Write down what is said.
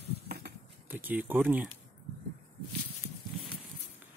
Такие корни.